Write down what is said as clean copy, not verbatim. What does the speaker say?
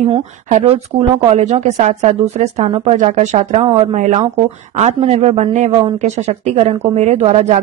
हूँ। हर रोज स्कूलों, कॉलेजों के साथ साथ दूसरे स्थानों पर जाकर छात्राओं और महिलाओं को आत्मनिर्भर बनने व उनके सशक्तिकरण को मेरे द्वारा।